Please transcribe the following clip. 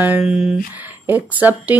Except.